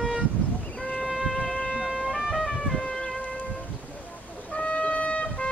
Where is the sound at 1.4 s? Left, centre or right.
Centre.